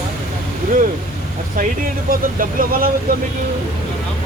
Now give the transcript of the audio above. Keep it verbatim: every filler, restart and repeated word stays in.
గురు, అటు సైడ్ వెళ్ళిపోతాను. డబ్బులు ఇవ్వాలా వద్దా మీకు?